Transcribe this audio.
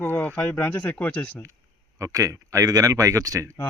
5 branches ఎక్కువ వచ్చేసినాయి. Okay, 5 గనెలు పైకి వచ్చినాయి.